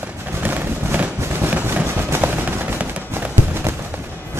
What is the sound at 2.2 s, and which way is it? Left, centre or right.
Machine gun, right.